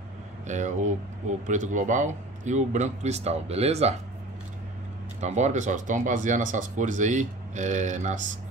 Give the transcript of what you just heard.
O preto global e o branco cristal, beleza? Então bora, pessoal, estão baseando essas cores aí nas